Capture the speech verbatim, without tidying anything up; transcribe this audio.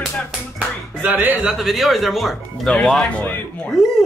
Is that it? Is that the video or is there more? There's a lot more. More. Ooh.